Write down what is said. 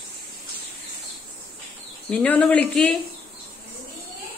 മിന്നു ഒന്ന് വിളിക്ക്.